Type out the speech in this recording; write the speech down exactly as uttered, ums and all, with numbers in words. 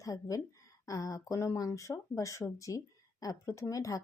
থাকবেন, কোনো মাংস বা সবজি প্রথমে ঢাকা।